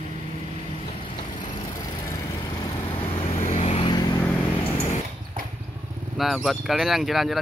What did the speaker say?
Nah, buat kalian yang jalan-jalan.